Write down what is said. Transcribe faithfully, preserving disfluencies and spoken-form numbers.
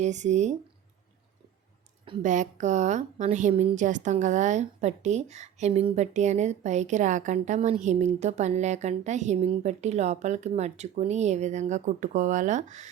చేసి బ్యాక్ మనం హెమ్మింగ్ చేస్తాం కదా పట్టి, హెమ్మింగ్ పట్టి అనేది పైకి రాకుండా మన హెమ్మింగ్తో పని లేకుండా హెమ్మింగ్ పట్టి లోపలికి మడుచుకుని ఏ విధంగా కుట్టుకోవాలో.